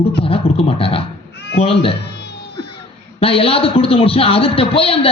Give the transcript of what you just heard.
கொடுப்பாரா கொடுக்க மாட்டாரா? குழந்தை. நான் எல்லாத்துக்கும் கொடுத்து முடிச்சேன். அதுகிட்ட போய் அந்த